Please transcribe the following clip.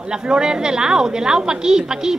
La flor es de lado, de lado pa' aquí, pa' aquí.